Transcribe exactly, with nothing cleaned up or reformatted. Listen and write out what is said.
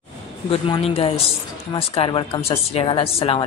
Good morning guys, नमस्कार, welcome, सत श्री अकाल, अस्सलाम।